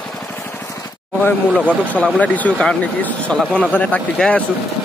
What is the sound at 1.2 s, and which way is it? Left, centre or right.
Speech, centre.